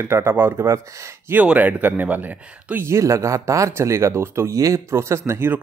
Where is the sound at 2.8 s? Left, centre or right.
Right.